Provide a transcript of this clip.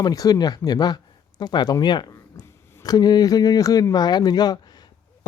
มันขึ้นไงเห็นป่ะตั้งแต่ตรงเนี้ย ขึ้นขึ้นขึ้นขึ้นขึ้นมาแอดมินก็